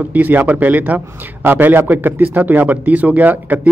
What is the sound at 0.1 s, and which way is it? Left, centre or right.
A man's voice, right.